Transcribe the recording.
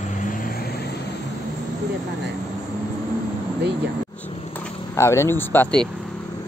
Having a news party.